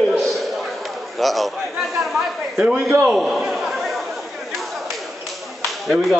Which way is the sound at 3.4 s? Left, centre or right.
Centre.